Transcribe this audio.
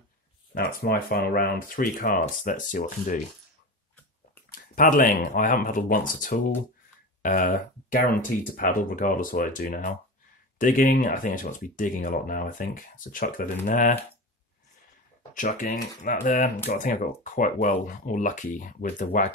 Now it's my final round. 3 cards. Let's see what I can do. Paddling. I haven't paddled once at all. Guaranteed to paddle regardless of what I do now. Digging. I think I just want to be digging a lot now, I think. So chuck that in there. Chucking that there. I think I got quite well or lucky with the wagon.